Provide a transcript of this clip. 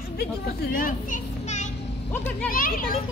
Video mo sila. Huwag ganyan. Italikod.